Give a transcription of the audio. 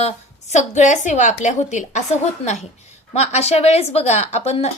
सगळ्या सेवा आपल्या होतील असं होत नाही. मग अशा वेळेस बघा, आपण.